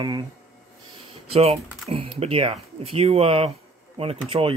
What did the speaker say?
So, but yeah, if you want to control